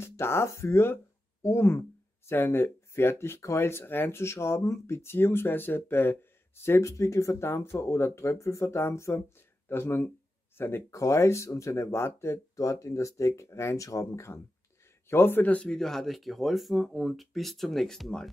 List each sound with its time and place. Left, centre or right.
0.0 s speech: left
10.9 s speech: left
15.0 s speech: left
15.4 s a man's voice: left
15.7 s speech: centre